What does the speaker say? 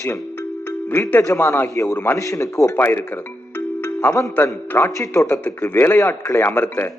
வீட்டெஜமானாகிய ஒரு மனுஷனுக்கு ஒப்பாயிருக்கிறது. அவன் தன் திராட்சை தோட்டத்துக்கு வேலையாட்களை அமர்த்த.